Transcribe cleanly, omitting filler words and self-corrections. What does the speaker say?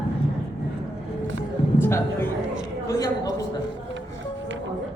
자, 거기 한번 가봅시다.